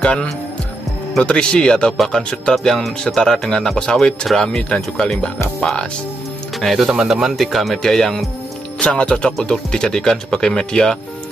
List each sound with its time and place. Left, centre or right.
0.0 s speech: left
2.0 s speech: centre
6.6 s speech: centre
6.9 s speech: centre
8.7 s speech: left